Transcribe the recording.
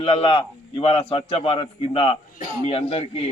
ఇళ్ళల్లా ఇవాళ స్వచ్ఛ భారత్ కింద మీ అందరికీ.